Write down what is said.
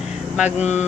Mag